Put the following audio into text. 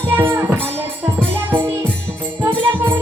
त्या मल्याच्या मल्यामध्ये कवल्या.